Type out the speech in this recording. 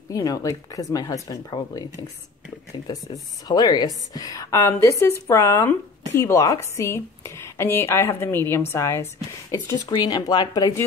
You know, like, because my husband probably think this is hilarious. This is from Teeblox, see? And I have the medium size. It's just green and black, but I do